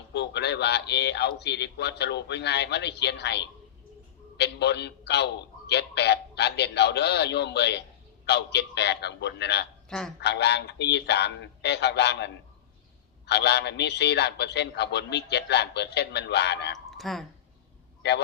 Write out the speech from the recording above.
ปู่ก็เลยว่า เอ เอาสิดีกว่า สรุปง่ายๆ มันเลยเขียนให้ เป็นบน 978 ตัดเล่นเอาเด้อโยมเอ้ย 978 ข้างบนนะนะ ค่ะ ข้างล่าง 43 แต่ข้างล่างนั่นมี 4 ล้านเปอร์เซ็นต์ ข้างบนมี 7 ล้านเปอร์เซ็นต์ มันว่านะ ค่ะ แต่ว